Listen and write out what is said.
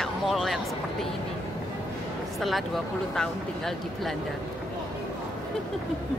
Mall yang seperti ini setelah 20 tahun tinggal di Belanda.